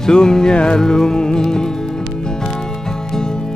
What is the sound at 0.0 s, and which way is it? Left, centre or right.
Music, left.